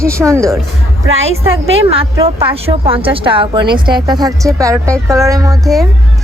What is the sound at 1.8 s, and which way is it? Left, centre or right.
A woman's voice, centre.